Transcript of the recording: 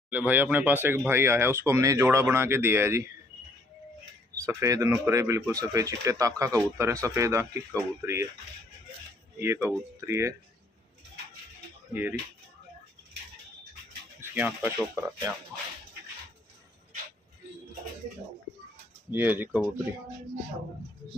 ले भाई अपने पास एक भाई आया, उसको हमने जोड़ा बना के दिया है जी। सफ़ेद नुकरे, बिल्कुल सफ़ेद चिट्टे ताखा कबूतर है, सफ़ेद आँख की कबूतरी है। ये कबूतरी है, ये रही, इसकी आँख का शौक कराते हैं आपको। ये है जी कबूतरी।